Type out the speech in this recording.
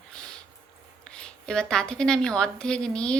এবার তা থেকে না আমি অর্ধেক নিয়ে।